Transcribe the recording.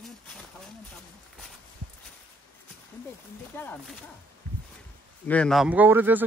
근데 잘 안 되다. 네, 나무가 오래돼서.